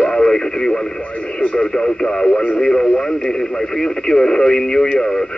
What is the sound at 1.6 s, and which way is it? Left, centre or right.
Speech, left.